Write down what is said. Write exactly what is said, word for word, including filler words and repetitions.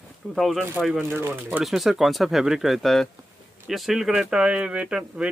Two thousand five hundred only. और इसमें sir कौन सा फैब्रिक रहता है? ये सिल्क रहता है, वेट।